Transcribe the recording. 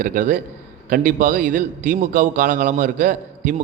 இருக்கிறது. கண்டிப்பாக இதில் திமுகவும் காலங்காலமாக இருக்க திமுக.